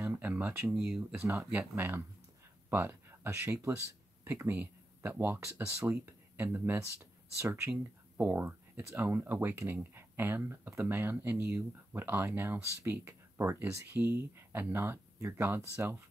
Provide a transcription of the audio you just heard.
And much in you is not yet man, but a shapeless pygmy that walks asleep in the mist, searching for its own awakening. And of the man in you would I now speak, for it is he and not your God self.